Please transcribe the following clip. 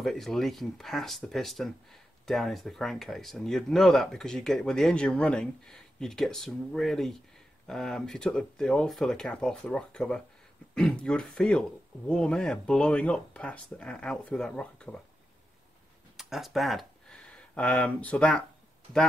It is leaking past the piston down into the crankcase, and you'd know that because you get, when the engine running, you'd get some really, if you took the oil filler cap off the rocker cover, you would feel warm air blowing up past out through that rocker cover. That's bad. So that